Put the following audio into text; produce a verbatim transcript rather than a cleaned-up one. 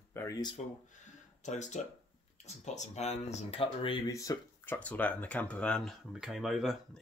Very useful. Toaster, some pots and pans and cutlery. We took, chucked all that in the camper van when we came over.